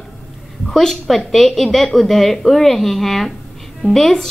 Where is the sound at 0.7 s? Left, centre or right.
Centre.